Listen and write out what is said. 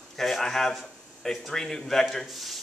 Okay, I have a 3 Newton vector.